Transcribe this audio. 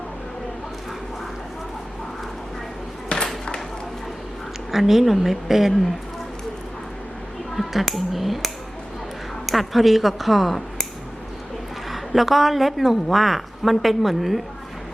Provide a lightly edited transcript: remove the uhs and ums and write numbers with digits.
อันนี้หนูไม่เป็น ตัดอย่างเงี้ย ตัดพอดีกับขอบ แล้วก็เล็บหนูอ่ะ มันเป็นเหมือน